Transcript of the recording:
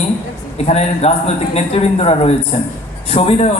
এখানে রাজনৈতিক নেতৃবৃন্দরা রয়েছেন, সবিনয়।